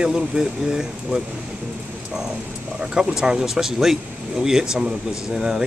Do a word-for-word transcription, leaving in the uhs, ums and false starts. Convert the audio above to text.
A little bit, yeah, but um, a couple of times, you know, especially late, you know, we hit some of the blitzes, and uh, they.